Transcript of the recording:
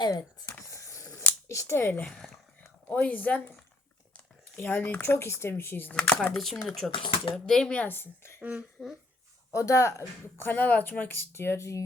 Evet. İşte öyle. O yüzden yani çok istemişizdir. Kardeşim de çok istiyor. Değil mi Yasin? Hı hı. O da kanal açmak istiyor.